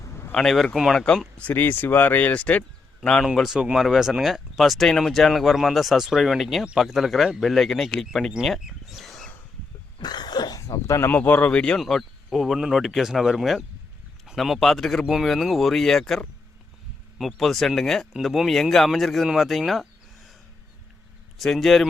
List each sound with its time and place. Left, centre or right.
0.3 s speech: centre
0.9 s speech: centre
1.5 s a man's voice: left; by 3.2 s centre
3.2 s speech: centre
8.6 s bird: centre
10.5 s a sound: left
11.1 s speech: left
11.4 s speech: centre
11.8 s speech: centre
18.1 s speech: centre
21.3 s speech: centre